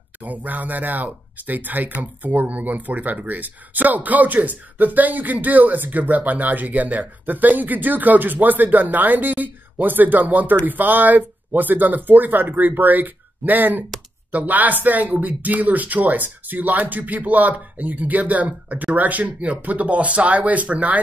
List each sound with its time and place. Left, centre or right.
0.2 s speech: right